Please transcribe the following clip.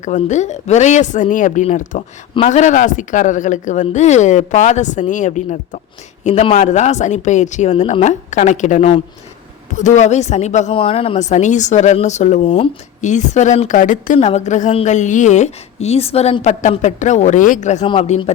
வந்து விரய சனி அப்படின்னு அர்த்தம். மகர ராசிக்காரர்களுக்கு வந்து பாத சனி அப்படின்னு அர்த்தம். இந்த மாதிரி தான் சனி பயிற்சியை வந்து நம்ம கணக்கிடணும். பொதுவாகவே சனி பகவானை நம்ம சனீஸ்வரர்னு சொல்லுவோம். ஈஸ்வரனுக்கு அடுத்து நவகிரகங்கள்லேயே ஈஸ்வரன் பட்டம் பெற்ற ஒரே கிரகம் அப்படின்னு.